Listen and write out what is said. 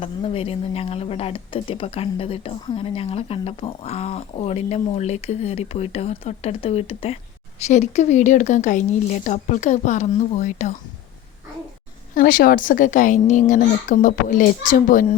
നടന്ന് വരുന്നു. ഞങ്ങളിവിടെ അടുത്തെത്തിയപ്പോൾ കണ്ടത് കേട്ടോ. അങ്ങനെ ഞങ്ങളെ കണ്ടപ്പോൾ ആ ഓടിന്റെ മുകളിലേക്ക് കയറി പോയിട്ടോ തൊട്ടടുത്ത വീട്ടിലത്തെ. ശരിക്കും വീഡിയോ എടുക്കാൻ കഴിഞ്ഞില്ല കേട്ടോ, അപ്പോഴേക്കത് പറന്നു പോയിട്ടോ. അങ്ങനെ ഷോർട്സൊക്കെ കഴിഞ്ഞ് ഇങ്ങനെ നിൽക്കുമ്പോൾ ലച്ചും.